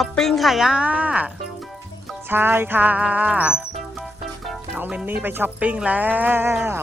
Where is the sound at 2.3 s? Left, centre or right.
Right.